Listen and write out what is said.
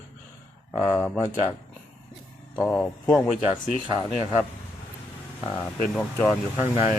มาจาก ต่อพ่วงไปจากสีขาวเนี่ยครับ เป็นวงจรอยู่ข้างใน